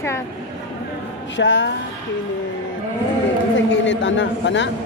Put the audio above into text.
Siya. Siya, kinit. Kasi kinit ana, kana.